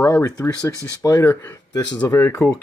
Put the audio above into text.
Ferrari 360 Spider. This is a very cool